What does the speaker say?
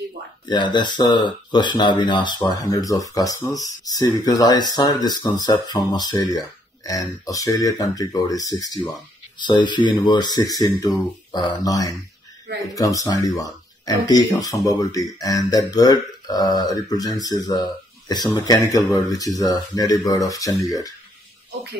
Yeah, that's a question I've been asked by hundreds of customers. See, because I started this concept from Australia, and Australia country code is 61. So if you invert 6 into 9, it comes 91. And tea comes from bubble tea. And that bird represents it's a mechanical bird, which is a native bird of Chandigarh. Okay.